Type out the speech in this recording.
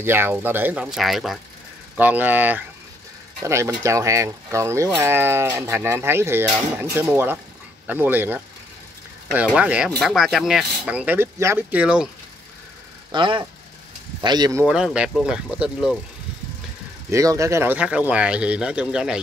Vào ta để người ta không xài các bạn. Còn cái này mình chào hàng, còn nếu anh Thành anh thấy thì ảnh sẽ mua đó, ảnh mua liền á. Cái này là quá rẻ, mình bán 300 nha, bằng cái bếp giá bếp kia luôn đó. Tại vì mình mua nó đẹp luôn nè, mới tinh luôn. Chỉ có cái nội thất ở ngoài thì nói chung cái này.